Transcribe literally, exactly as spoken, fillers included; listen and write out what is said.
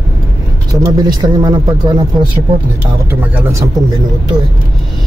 So mabilis lang naman ang pagkuha ng police report. Hindi pa ako tumagal ng sampung minuto eh.